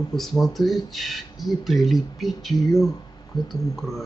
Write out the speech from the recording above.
Посмотреть и прилепить ее к этому краю.